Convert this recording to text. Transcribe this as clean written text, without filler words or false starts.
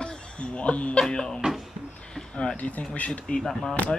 One wheel. Alright, do you think we should eat that Malto?